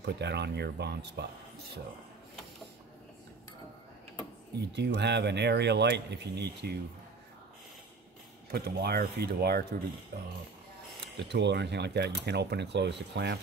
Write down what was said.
Put that on your BondSpot. So you do have an area light if you need to put the wire, feed the wire through the tool or anything like that. You can open and close the clamp.